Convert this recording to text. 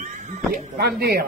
Bandera.